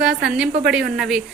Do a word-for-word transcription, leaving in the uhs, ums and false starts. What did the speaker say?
సంధింపబడి ఉన్నవి.